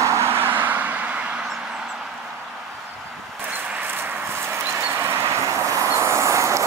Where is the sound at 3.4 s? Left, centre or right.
Right.